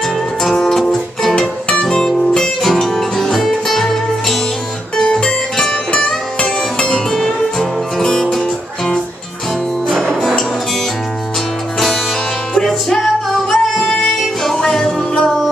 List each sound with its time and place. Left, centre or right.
0.4 s music: centre
1.7 s music: centre
5.9 s music: left
7.1 s music: centre
12.6 s music: centre